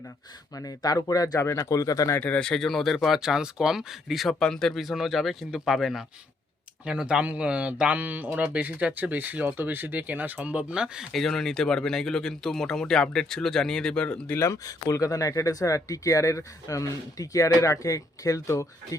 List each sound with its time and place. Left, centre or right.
0.5 s speech: left
1.4 s speech: left
2.1 s speech: left
2.4 s speech: centre
4.4 s speech: centre
6.8 s speech: centre
11.1 s speech: centre
14.3 s speech: left